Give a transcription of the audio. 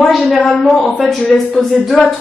Moi généralement en fait je laisse poser 2 à